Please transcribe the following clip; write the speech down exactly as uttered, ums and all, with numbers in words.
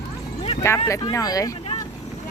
กลับเลยพี่น้องเอ้ย